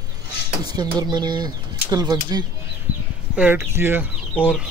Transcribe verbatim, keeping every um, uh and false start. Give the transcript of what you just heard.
इसके अंदर मैंने कलौंजी ऐड किया और।